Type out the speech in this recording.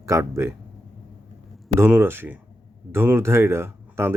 কাটবে। ধনুরাশি। ধনুর্ধারীরা তাদের।